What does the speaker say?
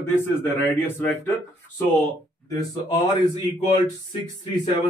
This is the radius vector. So this r is equal to 637.